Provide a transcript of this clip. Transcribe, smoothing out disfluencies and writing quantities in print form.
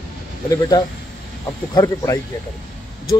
बोले बेटा अब तू घर पे पढ़ाई किया कर। जो।